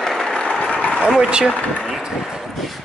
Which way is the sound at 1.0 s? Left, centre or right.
Right.